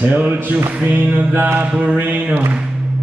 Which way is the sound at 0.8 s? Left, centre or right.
Right.